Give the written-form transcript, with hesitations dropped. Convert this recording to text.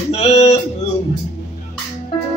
The moon.